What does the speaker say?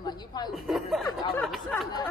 Like, you probably would never think I would listen to that.